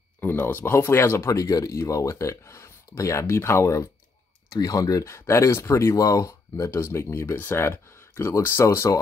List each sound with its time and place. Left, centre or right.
0.2 s speech: left
4.5 s speech: left